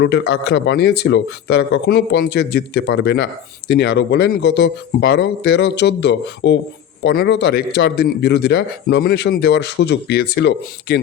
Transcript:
লুটের আখড়া বানিয়েছিল, তারা কখনো পঞ্চায়েত জিততে পারবে না। তিনি আরও বলেন, গত 12, 13, 14 ও 15 তারিখ 4 দিন বিরোধীরা নমিনেশন দেওয়ার সুযোগ পেয়েছিল, কিন্তু।